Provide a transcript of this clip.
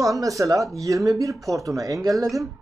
Şu an mesela 21 portunu engelledim.